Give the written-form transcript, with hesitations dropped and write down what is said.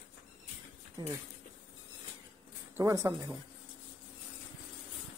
तुम्हारे सामने हूँ।